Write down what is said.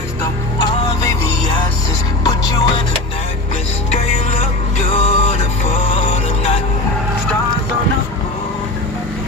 All VVS's, put you in a necklace. Girl, you look beautiful tonight. Stars on the moon.